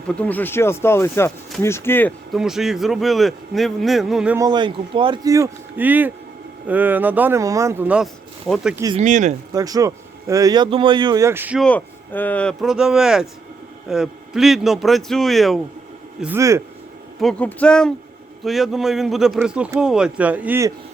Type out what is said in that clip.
Тому що ще залишилися мішки, тому що їх зробили не, ну, не маленьку партію. І на даний момент у нас от такі зміни. Так що я думаю, якщо продавець плідно працює з покупцем, то я думаю, він буде прислуховуватися і.